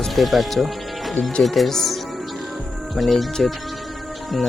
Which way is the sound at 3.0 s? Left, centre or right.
Centre.